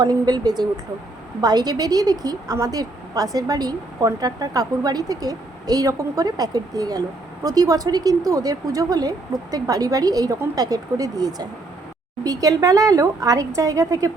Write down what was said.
Calling bell বেজে উঠল। বাইরে বেরিয়ে দেখি আমাদের পাশের বাড়ি কন্ট্রাক্টর কাকুর বাড়ি থেকে এই রকম করে প্যাকেট দিয়ে গেল। প্রতি বছরই কিন্তু ওদের পুজো হলে প্রত্যেক বাড়ি বাড়ি এই রকম প্যাকেট করে দিয়ে যায়। বিকেলবেলা এলো আরেক জায়গা থেকে।